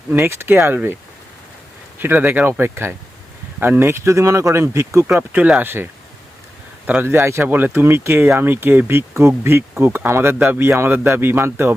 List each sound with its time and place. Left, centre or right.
0.1 s speech: right
2.0 s speech: right
5.3 s speech: right
7.4 s speech: right